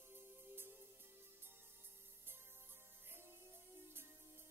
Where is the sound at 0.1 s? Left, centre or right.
Right.